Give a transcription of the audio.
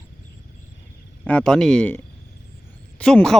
ตอนนี้ซุ่มเข้า